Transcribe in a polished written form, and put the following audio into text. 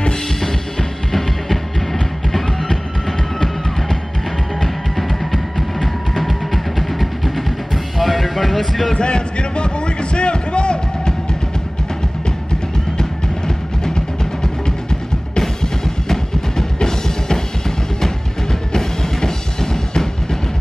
All right, everybody, let's see those hands. Get them up where we can see them. Come on.